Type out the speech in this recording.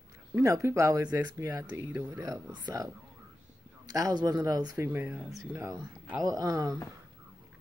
You know, people always ask me out to eat or whatever. So I was one of those females, you know. I would.